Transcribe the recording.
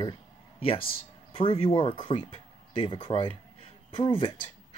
Yes, prove you are a creep, David cried. Prove it!